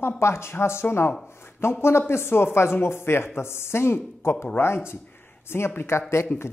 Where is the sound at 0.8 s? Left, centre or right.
Left.